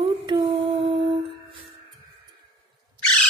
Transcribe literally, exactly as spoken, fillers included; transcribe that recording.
Two.